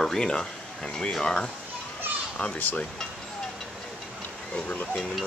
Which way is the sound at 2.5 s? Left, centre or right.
Left.